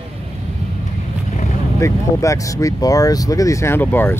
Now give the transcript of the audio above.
Big pullback sweep bars. Look at these handlebars.